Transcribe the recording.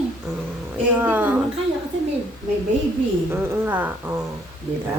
Oh, Eh, hindi ko naman kaya kasi may baby. Oo nga, oh. Di ba?